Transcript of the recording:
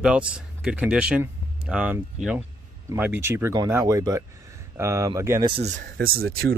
Belts, good condition. You know, it might be cheaper going that way, but again, this is a two.